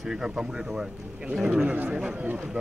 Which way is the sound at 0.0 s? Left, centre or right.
Centre.